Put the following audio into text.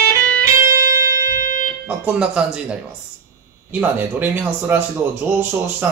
まあ、こんな感じになります。今ね、ドレミファソラシドを上昇した。